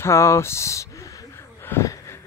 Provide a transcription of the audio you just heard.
House.